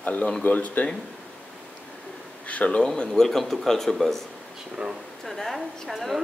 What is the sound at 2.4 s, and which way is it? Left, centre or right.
Speech, left.